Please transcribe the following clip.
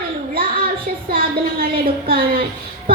ഉള്ള ആവശ്യ സാധനങ്ങൾ എടുക്കാനായി.